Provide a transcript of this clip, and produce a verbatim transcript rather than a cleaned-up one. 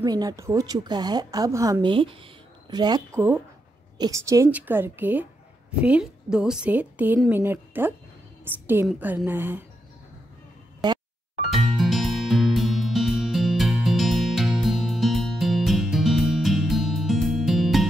Minute हो चुका है। अब हमें रैक को एक्सचेंज करके फिर दो से तीन मिनट तक स्टीम करना है।